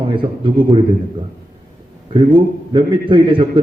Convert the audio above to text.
상황에서 누구 볼이 되는가. 그리고 몇 미터 이내 접근.